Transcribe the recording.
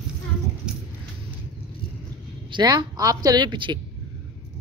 स्नेहा, आप चले जाओ पीछे।